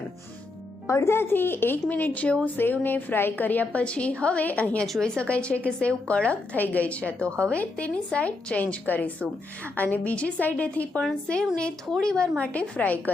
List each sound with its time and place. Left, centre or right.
0.9 s speech: left